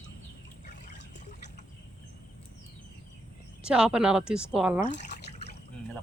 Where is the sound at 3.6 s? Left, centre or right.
Centre.